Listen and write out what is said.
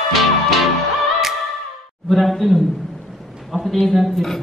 Good afternoon. Håfa adai yan.